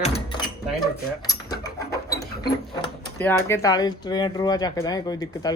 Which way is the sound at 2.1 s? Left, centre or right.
Left.